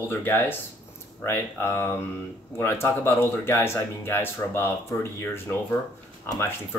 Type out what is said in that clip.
Older guys, right? When I talk about older guys, I mean guys for about 30 years and over. I'm actually